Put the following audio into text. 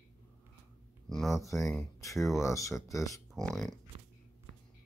Nothing to us at this point.